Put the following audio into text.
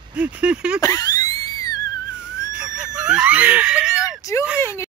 What are you doing?